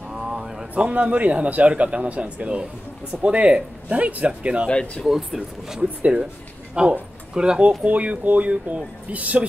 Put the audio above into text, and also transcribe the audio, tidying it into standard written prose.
そんな無理な話あるかって話なんですけど、そこで大地だっけな。大地。こう映ってる、そこ。映ってる。あ、これだ。こういうこうびっしょび。